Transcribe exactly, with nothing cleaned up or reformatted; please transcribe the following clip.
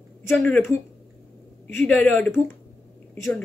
It's under the poop. You see that, uh, the poop? It's under.